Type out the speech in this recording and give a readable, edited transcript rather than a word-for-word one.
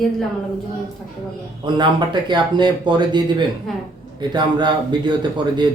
দিয়ে দিলে আমার লগে যোগাযোগ থাকতে পারবে। ওর নাম্বারটা কি আপনি পরে দিয়ে দিবেন? হ্যাঁ। এটা আমরা ভিডিওতে পরে দিয়ে।